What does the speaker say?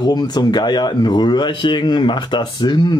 Warum zum Geier ein Röhrchen? Macht das Sinn?